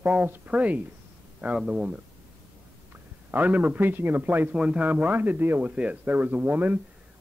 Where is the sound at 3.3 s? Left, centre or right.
Right.